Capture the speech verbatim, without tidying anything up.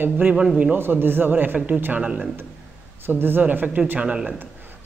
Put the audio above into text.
Everyone we know. So this is our effective channel length. So this is our effective channel length.